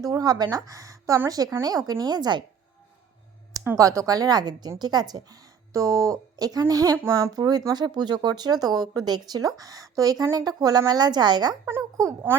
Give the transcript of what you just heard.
দূর হবে না, তো আমরা সেখানেই ওকে নিয়ে যাই গতকালের আগের দিন, ঠিক আছে। তো এখানে পুরোহিত মশাই পুজো করছিল, তো ও একটু দেখছিল। তো এখানে একটা খোলামেলা জায়গা, মানে খুব।